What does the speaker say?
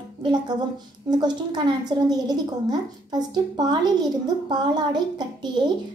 விளக்கவும். இந்த கொஸ்டினுக்கான ஆன்சர் வந்து எழுதிக்கோங்க. ஃபஸ்ட்டு பாலில் இருந்து பாலாடை கட்டியை